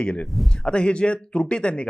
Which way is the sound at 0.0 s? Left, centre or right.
Centre.